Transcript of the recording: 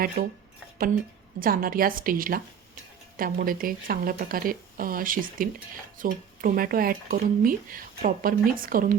Tomato पण जाणार या स्टेजला, त्यामुळे ते चांगल्या प्रकारे शिजतील. So tomato add करून मी प्रॉपर मिक्स करून.